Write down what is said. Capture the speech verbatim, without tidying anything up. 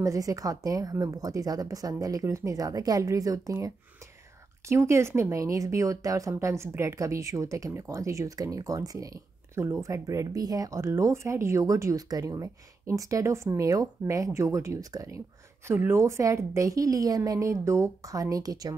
मज़े से खाते हैं, हमें बहुत ही ज़्यादा पसंद है, लेकिन उसमें ज़्यादा कैलोरीज होती हैं क्योंकि उसमें मेयोनीज़ भी होता है और समटाइम्स ब्रेड का भी इशू होता है कि हमने कौन सी यूज़ करनी है कौन सी नहीं। सो low fat bread भी है और low fat yogurt use कर रही हूँ मैं, इंस्टेड ऑफ मेयो मैं योगर्ट यूज़ कर रही हूँ। सो लो फैट दही लिया है मैंने दो खाने के चम्मच।